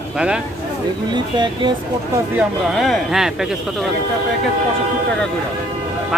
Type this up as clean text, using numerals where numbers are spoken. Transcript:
কাকা? এগুলি প্যাকেজ করতেছি আমরা, হ্যাঁ। হ্যাঁ, প্যাকেজ কত? একটা প্যাকেজ 75 টাকা করে।